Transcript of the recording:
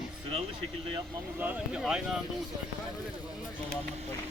Sıralı şekilde yapmamız lazım ki aynı anda uçuş.